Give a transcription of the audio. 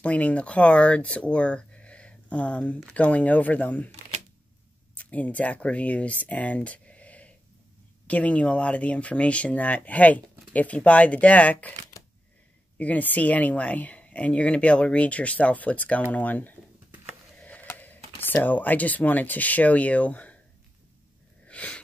Explaining the cards or going over them in deck reviews and giving you a lot of the information that, hey, if you buy the deck, you're going to see anyway, and you're going to be able to read yourself what's going on. So I just wanted to show you.